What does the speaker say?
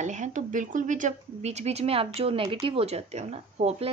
हैं, तो बिल्कुल भी जब बीच बीच में आप जो नेगेटिव हो जाते हो ना, होपलेस।